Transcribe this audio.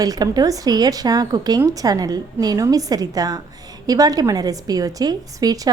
Welcome to Sriharsha cooking channel. నేను మీ సరిత. ఇవాళ మన రెసిపీ వచ్చి స్వీట్.